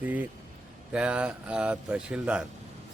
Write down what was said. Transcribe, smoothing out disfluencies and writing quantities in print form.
ती त्या तहसीलदार.